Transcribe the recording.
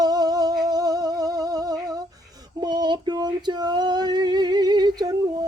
มอบดวงใจจนว